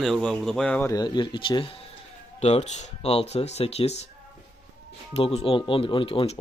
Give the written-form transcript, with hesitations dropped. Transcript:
Ne var burada? Bayağı var ya. 1, 2, 4, 6, 8, 9, 10, 11, 12, 13,